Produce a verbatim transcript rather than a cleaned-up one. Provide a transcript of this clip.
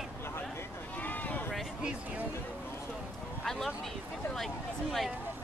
Right? He's young. I love these. These are like these are like.